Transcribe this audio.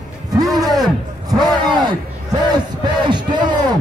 Frieden, Freiheit, Selbstbestimmung!